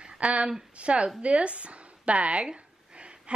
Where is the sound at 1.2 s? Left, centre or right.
Right.